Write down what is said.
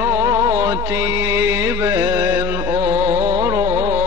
Oti ben.